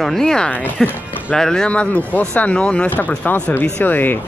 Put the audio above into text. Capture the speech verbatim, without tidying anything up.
Ironía, ¿eh? La aerolínea más lujosa no, no está prestando servicio de,